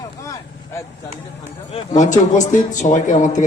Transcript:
মঞ্চে উপস্থিত সবাইকে আমার থেকে।